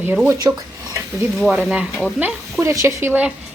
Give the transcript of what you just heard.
Огірочок, відварене одне куряче філе.